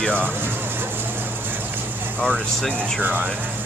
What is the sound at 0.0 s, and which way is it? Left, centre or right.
Speech, left.